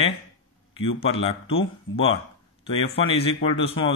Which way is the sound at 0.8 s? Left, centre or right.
Centre.